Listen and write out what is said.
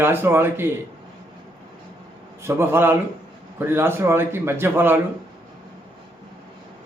రాశుల వాళ్ళకి శుభఫలాలు, కొన్ని రాశుల వాళ్ళకి మధ్య ఫలాలు.